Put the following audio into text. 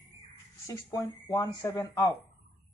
6.17आव।